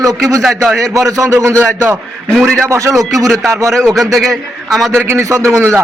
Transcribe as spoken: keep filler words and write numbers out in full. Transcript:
লক্ষ্মীপুর যাইতে হয়, এরপরে চন্দ্রগঞ্জ যাইতে হয়। মুড়িটা বসে লক্ষ্মীপুরে, তারপরে ওখান থেকে আমাদেরকে নিয়ে চন্দ্রগঞ্জ।